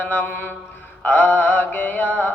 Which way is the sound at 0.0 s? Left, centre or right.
Left.